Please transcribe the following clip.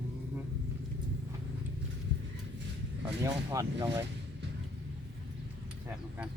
ข้าวเหนียวฮ้อนๆ พี่น้องเอ้ย แซ่บนำกัน